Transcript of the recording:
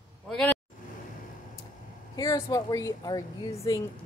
Here's what we are using.